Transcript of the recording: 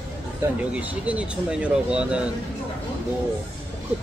일단 여기 시그니처 메뉴라고 하는 뭐 포크.